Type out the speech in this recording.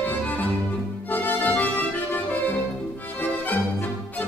(no speech)